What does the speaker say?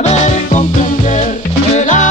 Saber comprender.